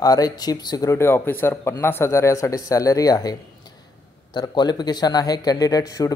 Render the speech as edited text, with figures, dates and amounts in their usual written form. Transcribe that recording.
Chief Security Officer, 50,000 यासाठी salary आहे. तर क्वालिफिकेशन आहे, candidate should.